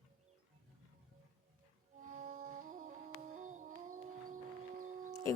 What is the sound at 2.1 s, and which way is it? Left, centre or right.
Music, right.